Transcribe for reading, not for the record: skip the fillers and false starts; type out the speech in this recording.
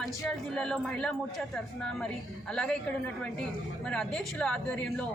మంచిర్యాల జిల్లాలో మహిళా మోర్చా తరఫున మరి అలాగే ఇక్కడ ఉన్నటువంటి మరి అధ్యక్షుల ఆధ్వర్యంలో.